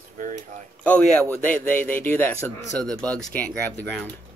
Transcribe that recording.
Very high. Oh yeah, well they do that so the bugs can't grab the ground.